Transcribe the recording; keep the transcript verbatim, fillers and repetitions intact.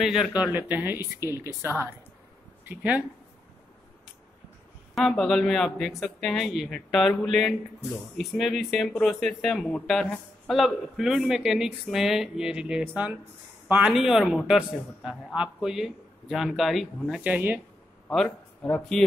Major कर लेते हैं स्केल के सहारे, ठीक है। हाँ, बगल में आप देख सकते हैं ये है टर्बुलेंट फ्लो, इसमें भी सेम प्रोसेस है, मोटर है, मतलब फ्लूइड मैकेनिक्स में ये रिलेशन पानी और मोटर से होता है। आपको ये जानकारी होना चाहिए और रखिए।